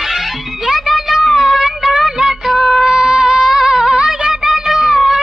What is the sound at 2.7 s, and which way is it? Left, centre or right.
Music, centre.